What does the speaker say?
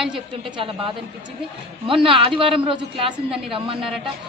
చెప్తుంటే చాలా బాధ అనిపించింది. మొన్న ఆదివారం రోజు క్లాస్ ఉందని రమ్మన్నారట.